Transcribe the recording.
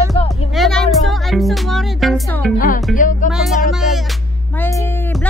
And I'm so worried also. You go tomorrow. My blood.